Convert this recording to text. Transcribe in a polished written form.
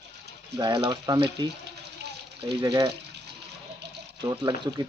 घायल अवस्था में थी, कई जगह चोट लग चुकी।